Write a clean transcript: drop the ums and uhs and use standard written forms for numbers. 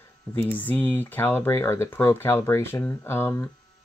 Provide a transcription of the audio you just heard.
The Z calibrate, or the probe calibration.